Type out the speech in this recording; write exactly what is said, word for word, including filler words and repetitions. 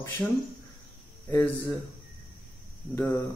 Option is the.